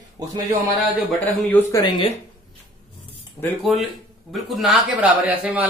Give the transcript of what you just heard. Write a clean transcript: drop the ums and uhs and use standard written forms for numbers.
उसमें जो हमारा जो बटर हम यूज करेंगे बिल्कुल बिल्कुल ना के बराबर है। ऐसे मान।